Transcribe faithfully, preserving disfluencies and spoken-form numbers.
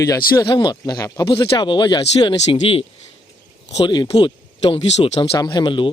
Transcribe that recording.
อย่าเชื่อทั้งหมดนะครับ พระพุทธเจ้าบอกว่าอย่าเชื่อในสิ่งที่ คนอื่นพูดจงพิสูจน์ซ้ำๆให้มันรู้